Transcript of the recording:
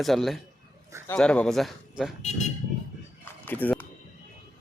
चाललंय? जा रे बाबा, जा जा. किती?